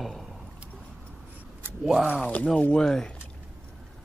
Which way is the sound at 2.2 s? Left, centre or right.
Centre.